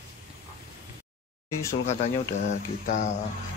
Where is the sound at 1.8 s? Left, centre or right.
Left.